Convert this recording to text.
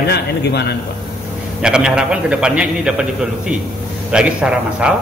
Ini gimana, Pak? Ya, kami harapkan ke depannya ini dapat diproduksi lagi secara massal.